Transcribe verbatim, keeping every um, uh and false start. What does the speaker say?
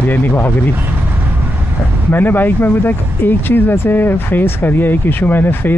नहीं भाग रही। मैंने बाइक में अभी तक एक चीज़ वैसे फेस करी है, एक इशू मैंने फेस।